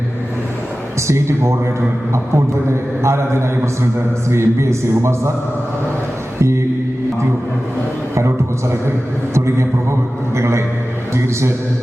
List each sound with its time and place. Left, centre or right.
1.0 s a man's voice: right
6.4 s a sound: right
10.3 s a man's voice: right